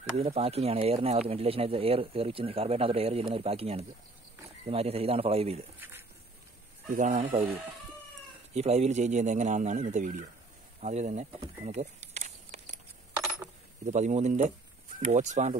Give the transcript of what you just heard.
ഇതിന്റെ പാക്കിംഗ് ആണ്. എയറിനകത്ത് വെന്റിലേഷനകത്ത് എയർ കയറി കാർബറേറ്ററിനകത്തോട്ട് എയർ ചെല്ലുന്ന ഒരു പാക്കിംഗ് ആണിത്. ഇത് മാറ്റിയ ശേഷം ഇതാണ് ഫ്ലൈ വീൽ. ഈ കാണുന്നതാണ് fly wheel. ഈ fly wheel change ചെയ്യുന്നത് എങ്ങനെയാണെന്നാണ് ഇന്നത്തെ വീഡിയോ. ആദ്യമേ തന്നെ നമുക്ക് ഇത് 13-ന്റെ ബോച്ച് സ്പാനർ.